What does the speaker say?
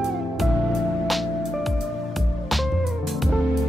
(no speech)